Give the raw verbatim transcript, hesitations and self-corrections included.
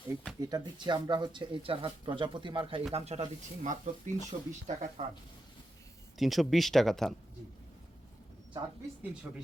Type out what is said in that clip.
এই এটা দিচ্ছি আমরা হচ্ছে এই চার হাত প্রজাপতি মার্খা এই গামছাটা দিচ্ছি মাত্র তিনশো বিশ টাকা থান। তিনশো বিশ টাকা থান। জি, চার পিস তিনশো বিশ।